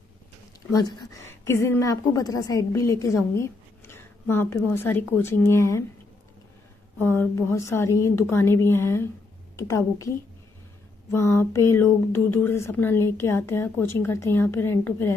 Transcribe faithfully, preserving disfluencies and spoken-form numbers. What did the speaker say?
बहुत ज़्यादा। किसी दिन मैं आपको बतरा साइड भी लेके जाऊंगी, वहाँ पे बहुत सारी कोचिंगें हैं और बहुत सारी दुकानें भी हैं किताबों की। वहाँ पे लोग दूर दूर से सपना लेके आते हैं, कोचिंग करते हैं, यहाँ पे रेंटों पे रहते।